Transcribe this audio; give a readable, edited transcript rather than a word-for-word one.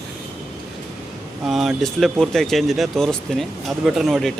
Display ಪೂರ್ತಿಯಾಗಿ change ಇದೆ, ತೋರಿಸ್ತೀನಿ. ಅದು ಬಿಟ್ಟರೆ ನೋಡಿ.